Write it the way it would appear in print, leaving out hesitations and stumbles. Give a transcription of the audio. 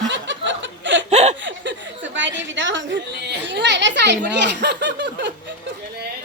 สบายดีพี่น้อง อีเอื้อยและใส่ผู้เดียว